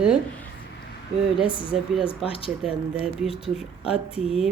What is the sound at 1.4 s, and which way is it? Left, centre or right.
Speech, left.